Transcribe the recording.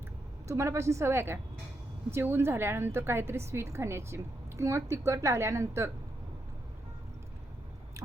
तुम्हाला पासून सवय आहे का जेवून झाल्यानंतर काहीतरी स्वीट खाण्याची किंवा तिखट लागल्यानंतर?